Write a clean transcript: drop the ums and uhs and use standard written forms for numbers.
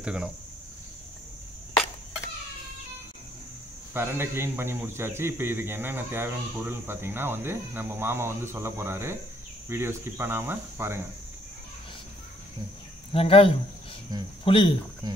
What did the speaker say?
எடுத்துக்கணும். பிரண்டை க்ளீன் பண்ணி முடிச்சாச்சு. இப்போ இதுக்கு என்னென்ன தேவையான பொருள்னு பார்த்தீங்கன்னா வந்து நம்ம மாமா வந்து சொல்ல போகிறாரு. வீடியோ ஸ்கிப் பண்ணாமல் பாருங்கள். வெங்காயம், புளி,